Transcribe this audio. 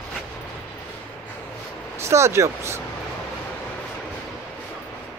Star jumps.